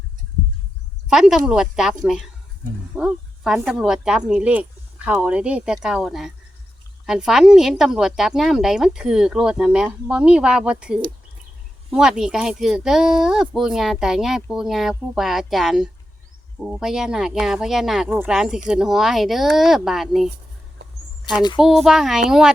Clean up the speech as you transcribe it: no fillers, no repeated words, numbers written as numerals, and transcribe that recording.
ฝันตำรวจจับแหม โอ้ ฝันตำรวจจับนี่เลขเข้าเลยเด้แต่เก่านะ คันฝันเห็นตำรวจจับยามใดมันถืกโลดนะแหม บ่มีว่าบ่ถืก งวดนี้ก็ให้ถืกเด้อ ปู่ย่าตายาย ปู่ย่าครูบาอาจารย์ ปู่พญานาค ย่าพญานาค ลูกหลานสิขึ้นหอให้เด้อบาดนี้ คันปู่บ่ให้งวด